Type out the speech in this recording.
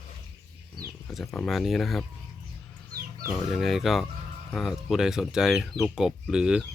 ก็จะประมาณนี้นะครับ ก็ยังไงก็ถ้าผู้ใดสนใจลูกกบหรือ